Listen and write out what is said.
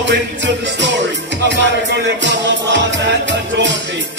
Into the story about a girl named blah blah blah that adored me.